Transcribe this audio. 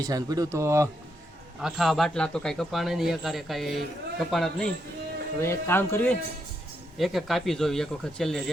નિશાન પડ્યું તો આખા બાટલા તો કાંઈ કપાણા નહીં, એકારે કાંઈ કપાણા જ નહીં. હવે એક કામ કરવી, એક એક કાપી જોવી એક વખત છેલ્લે.